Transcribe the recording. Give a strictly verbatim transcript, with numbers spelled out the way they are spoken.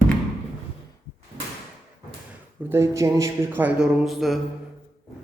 Burada geniş bir koridorumuzdur.